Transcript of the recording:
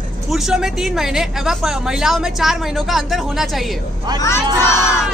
पुरुषों में 3 महीने एवं महिलाओं में 4 महीनों का अंतर होना चाहिए।